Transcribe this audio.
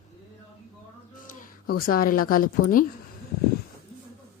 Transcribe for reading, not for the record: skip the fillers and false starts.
ఒకసారి ఇలా కలుపుకొని.